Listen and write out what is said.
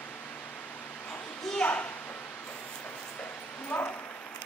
ไอ้เหี้ย เดี๋ยว